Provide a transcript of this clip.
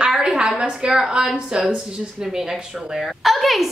I already had mascara on, so this is just gonna be an extra layer. Okay,